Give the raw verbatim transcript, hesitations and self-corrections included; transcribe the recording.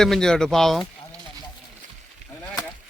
மிஞ்சு பாவம்.